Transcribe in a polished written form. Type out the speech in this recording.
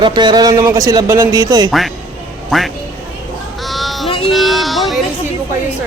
Pera lang naman kasi labanan dito eh. Nai-board May resibo kayo, sir.